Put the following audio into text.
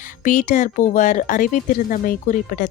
Peter poor அறிவித்திருந்தமை குறிப்பிடத்தக்கது.